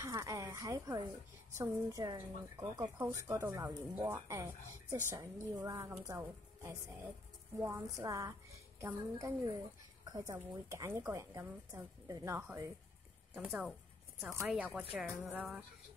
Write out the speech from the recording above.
喺佢送像嗰個 post 嗰度留言 want 即係想要啦，咁就寫 want 啦，咁跟住佢就會揀一個人，咁就聯絡佢，咁就可以有個像啦。